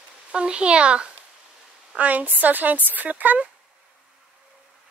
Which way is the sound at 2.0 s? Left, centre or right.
Right.